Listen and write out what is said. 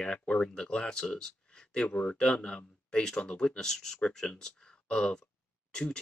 Wearing the glasses. They were done based on the witness descriptions of two.